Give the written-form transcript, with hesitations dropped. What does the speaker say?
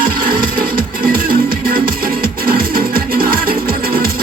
(no speech)